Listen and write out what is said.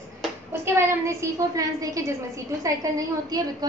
उसके बाद हमने C4 plants देखे जिसमें C2 cycle नहीं होती है because